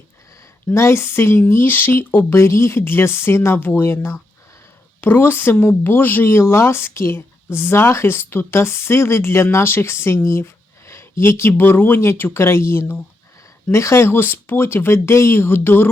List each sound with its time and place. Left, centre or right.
0.7 s speech: left